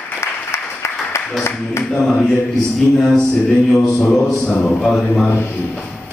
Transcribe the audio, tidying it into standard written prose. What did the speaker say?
La señorita María Cristina Cedeño Solórzano, Padre Mártir.